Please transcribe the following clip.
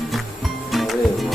अरे।